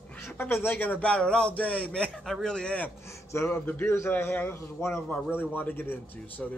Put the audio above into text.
I've been thinking about it all day, man. I really have. So of the beers that I have, this was one of them I really wanted to get into. So